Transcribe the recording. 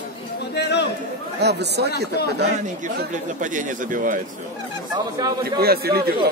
А, высокий такой, да? Маленький, что, блядь, нападение забивает все. Нихуя себе лидер.